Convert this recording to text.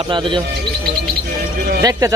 আপনারা যদি দেখতে।